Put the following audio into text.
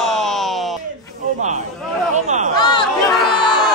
Oh my! Oh my!